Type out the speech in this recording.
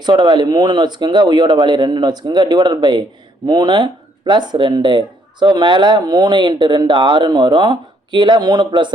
எக்ஸோட வேல்யூ 3ன்னு வச்சுக்கோங்க, ஒய்யோட வேல்யூ 2ன்னு வச்சுக்கோங்க. Divided by 3 plus 2. So மேலே 3 இன்ட்டு 2 6ன்னு வரும். கீழே 3 ப்ளஸ்.